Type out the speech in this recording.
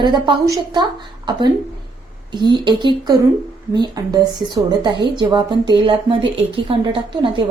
तर आता पाहू शकता आपण ही एक एक करून मी अंड असे सोडत आहे. जेव्हा आपण तेलामध्ये एक एक अंड टाकतो ना, तेव्हा.